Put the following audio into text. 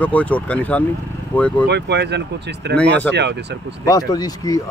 कोई चोट का निशान नहीं, कोई पॉइजन कुछ इस तरह नहीं, ऐसा सर कुछ बांस तो जी इसकी।